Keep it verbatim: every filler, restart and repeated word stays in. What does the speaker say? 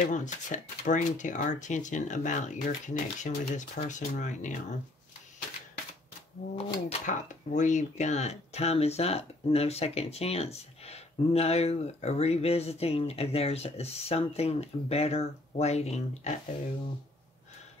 They want to bring to our attention about your connection with this person right now. Oh, pop. We've got time is up. No second chance. No revisiting. There's something better waiting. Uh-oh.